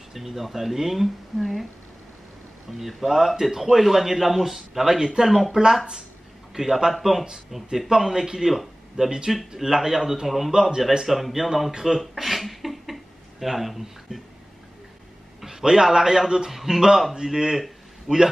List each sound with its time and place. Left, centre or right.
0.1 s a man's voice: centre
3.0 s a man's voice: centre
7.9 s a man's voice: right
8.5 s a man's voice: centre
10.5 s a man's voice: right
11.1 s speech: centre
12.2 s a sound: centre
15.4 s a man's voice: centre